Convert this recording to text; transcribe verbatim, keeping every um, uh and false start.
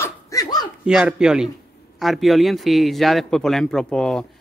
Y al Piolín. Al Piolín sí, ya después, por ejemplo, pues.